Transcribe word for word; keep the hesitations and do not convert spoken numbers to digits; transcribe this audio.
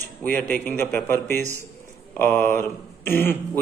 We are taking the paper piece or.